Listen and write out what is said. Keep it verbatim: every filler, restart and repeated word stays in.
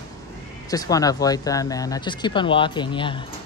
Just wanna avoid them and uh, just keep on walking, yeah.